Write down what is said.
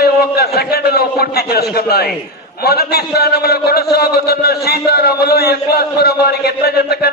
1 సెకండ్లో పూర్తి చేసుకున్నాయి. మొదటి స్థానంలో కొనసాగుతున్న సీతారాములు ఎక్లాస్పురం వారికి ఎట్ల జత.